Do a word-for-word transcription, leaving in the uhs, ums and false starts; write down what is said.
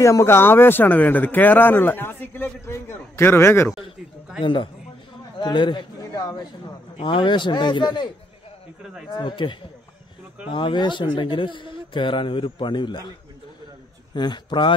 നമുക്ക് ആവേശമാണ് വേണ്ടത് കേറാനുള്ള. കേറ്, വേഗം കേറും. ഇതുണ്ടോ പിള്ളേര്? ആവേശം ഉണ്ടെങ്കിൽ ഓക്കെ, ആവേശം ഉണ്ടെങ്കിൽ കേറാൻ ഒരു പണിയില്ല. ഏഹ് പ്രായ.